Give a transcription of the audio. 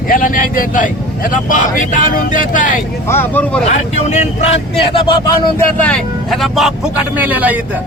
याला न्याय देत आहे, याचा बाप इथं आणून देत आहे. हा, बरोबर आहे. आरटीओ प्रांतने ह्याचा बाप आणून देत आहे. ह्याचा बाप फुकट मेलेला इथं.